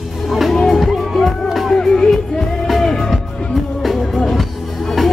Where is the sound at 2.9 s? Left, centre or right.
Centre.